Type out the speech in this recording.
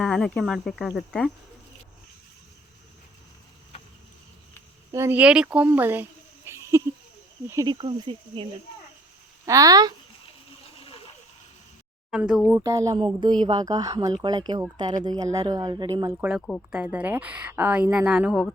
ನಿಧಾನಕ್ಕೆ ಮಾಡಬೇಕಾಗುತ್ತೆ. ಒಂದು ಏಡಿ ಕೊಂಬದೆ, ಏಡಿ ಕೊಂಬು ಸಿಕ್ಕಿಂದು. ನಮ್ಮದು ಊಟ ಎಲ್ಲ ಮುಗಿದು ಇವಾಗ ಮಲ್ಕೊಳ್ಳೋಕ್ಕೆ ಹೋಗ್ತಾ ಇರೋದು. ಎಲ್ಲರೂ ಆಲ್ರೆಡಿ ಮಲ್ಕೊಳ್ಳೋಕೆ ಹೋಗ್ತಾ ಇದ್ದಾರೆ. ಇನ್ನು ನಾನು ಹೋಗ್ತಾ.